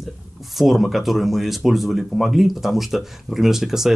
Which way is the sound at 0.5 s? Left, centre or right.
Centre.